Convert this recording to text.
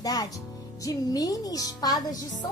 De mini espadas de São